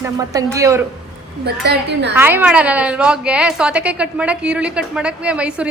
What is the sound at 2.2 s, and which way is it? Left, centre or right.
A woman's voice, centre.